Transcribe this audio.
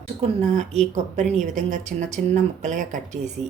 ఈ కొబ్బరిని ఈ విధంగా చిన్న చిన్న ముక్కలుగా కట్ చేసి.